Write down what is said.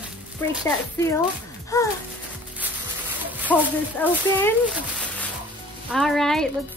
Break that seal. Pull this open. All right, let's